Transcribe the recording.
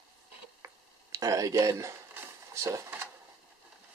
Again, so.